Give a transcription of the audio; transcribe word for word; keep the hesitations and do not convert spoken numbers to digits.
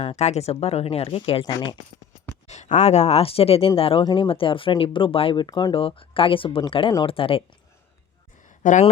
ಕಾಗೆ ಸುಬ್ಬ ರೋಹಿಣಿ ಅವ್ರಿಗೆ ಕೇಳ್ತಾನೆ. ಆಗ ಆಶ್ಚರ್ಯದಿಂದ ರೋಹಿಣಿ ಮತ್ತು ಅವ್ರ ಫ್ರೆಂಡ್ ಇಬ್ಬರು ಬಾಯಿ ಬಿಟ್ಕೊಂಡು ಕಾಗೆ ಸುಬ್ಬನ ಕಡೆ ನೋಡ್ತಾರೆ. ರಂಗನಾಥ್.